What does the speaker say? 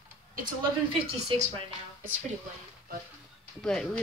It's 11:56 right now. It's pretty late, but we.